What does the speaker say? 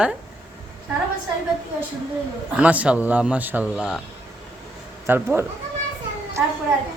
সারা বছর সুন্দর। মাশাল্লাহ মাশাল্লাহ। তারপর? তারপর আর।